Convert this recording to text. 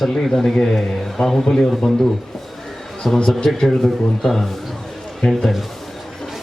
ಅಲ್ಲಿ ನನಗೆ ಬಾಹುಬಲಿ ಅವರು ಬಂದು ಸ್ವಲ್ಪ ಸಬ್ಜೆಕ್ಟ್ ಹೇಳಬೇಕು ಅಂತ ಹೇಳ್ತಾ ಇದ್ರು.